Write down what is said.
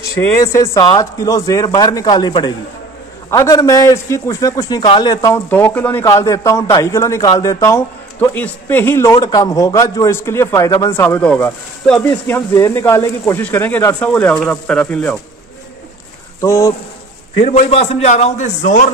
6 से 7 किलो जेर बाहर निकालनी पड़ेगी। अगर मैं इसकी कुछ ना कुछ निकाल लेता हूं, 2 किलो निकाल देता हूं, 2.5 किलो निकाल देता हूं, तो इस पे ही लोड कम होगा, जो इसके लिए फायदेमंद साबित होगा। तो अभी इसकी हम जेर निकालने की कोशिश करेंगे। डॉक्टर साहब वो ले आओ जरा, पैराफिन ले आओ। तो फिर वही बात समझा रहा हूं कि जोर।